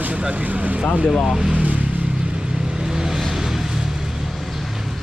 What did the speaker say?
昨昏对无？